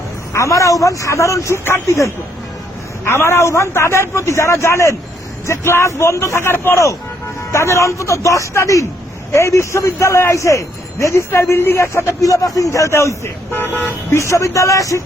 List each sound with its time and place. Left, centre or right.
0.3 s a man's voice: left
12.2 s speech: left